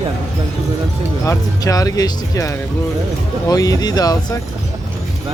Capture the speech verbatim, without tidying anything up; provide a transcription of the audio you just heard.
Geldik. Ben çok önemsemiyorum. Artık karı geçtik yani. Bu on yediyi de alsak.